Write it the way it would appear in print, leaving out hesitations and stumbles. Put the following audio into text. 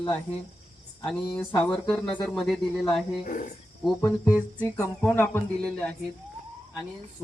आहे आणि सावरकर नगरमध्ये दिलेलं आहे. ओपन स्पेसची कंपाऊंड आपण दिलेले आहेत आणि.